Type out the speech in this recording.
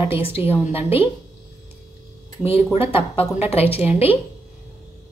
టేస్టీగా ఉందండి. మీరు కూడా తప్పకుండా ట్రై చేయండి.